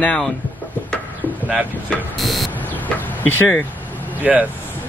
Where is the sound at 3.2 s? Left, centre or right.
Left.